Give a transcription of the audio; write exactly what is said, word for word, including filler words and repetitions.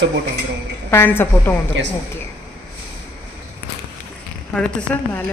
Support வந்துடும் உங்களுக்கு. Pant சப்போர்ட்டும் வந்துடும். ஓகே, அடுத்து சார் மேலே.